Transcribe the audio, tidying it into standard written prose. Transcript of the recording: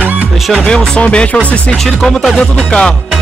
Deixando bem o som ambiente para vocês sentirem como tá dentro do carro.